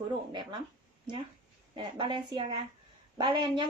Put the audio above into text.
Phối đồ cũng đẹp lắm nhá. Đây là Balenciaga. Balen nhá.